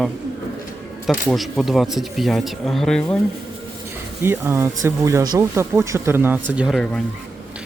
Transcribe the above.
Також по 25 гривень. І цибуля жовта по 14 гривень.